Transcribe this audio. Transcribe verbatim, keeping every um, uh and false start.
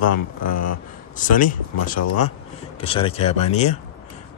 نظام آه سوني ما شاء الله كشركة يابانية.